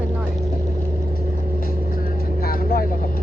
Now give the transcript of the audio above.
หน่อย ผ้ามันลอยบ่ครับ?